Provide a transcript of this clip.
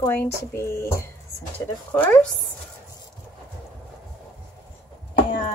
Going to be scented, of course. And